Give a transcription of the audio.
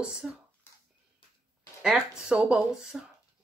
Echt zo boos.